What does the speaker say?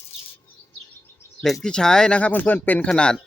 เหล็กที่ใช้นะครับเพื่อนๆเป็นขนาด